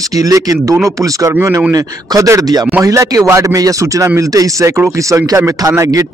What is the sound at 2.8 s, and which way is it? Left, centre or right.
A man's voice, right.